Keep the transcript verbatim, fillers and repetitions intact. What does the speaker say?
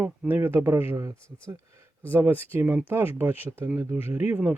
Не відображається. Це заводський монтаж, бачите, не дуже рівно.